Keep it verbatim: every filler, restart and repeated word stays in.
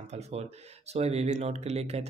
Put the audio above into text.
Four. So we will not click.